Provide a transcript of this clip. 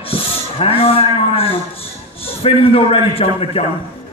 Hang on, hang on, hang on. Finland already jumped the gun.